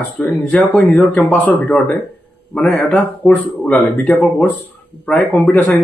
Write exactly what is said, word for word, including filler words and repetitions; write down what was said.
নিজাকৈ নিজৰ কেম্পাছৰ ভিতৰতে মানে এটা কোৰ্চ ওলালে, বি টেকৰ কোৰ্চ, প্ৰায় কম্পিউটাৰ চায়েন্স।